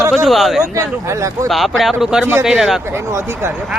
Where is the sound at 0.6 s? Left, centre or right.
Right.